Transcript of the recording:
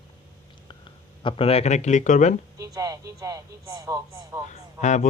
আপনারা এখানে ক্লিক করবেন। হ্যাঁ।